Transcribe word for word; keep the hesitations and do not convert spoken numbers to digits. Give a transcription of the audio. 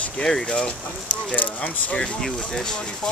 Scary though. Yeah, I'm scared of you with that shit.